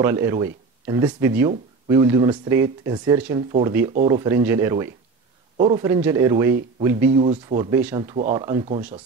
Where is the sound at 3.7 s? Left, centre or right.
Centre.